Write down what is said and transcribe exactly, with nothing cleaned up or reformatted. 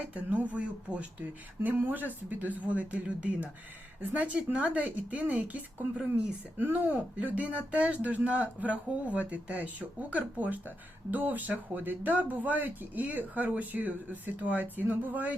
Новою поштою. Не може собі дозволити людина. Значить, треба йти на якісь компроміси. Но людина теж должна враховувати те, що Укрпошта довше ходить. Да, бувають і хороші ситуації, але бувають.